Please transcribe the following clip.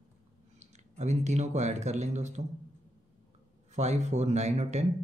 अब इन तीनों को ऐड कर लेंगे दोस्तों, 5 4 9 और 10।